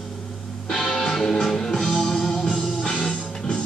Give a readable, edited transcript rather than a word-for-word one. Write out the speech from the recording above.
(no speech)